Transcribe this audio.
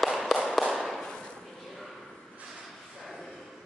Thank you.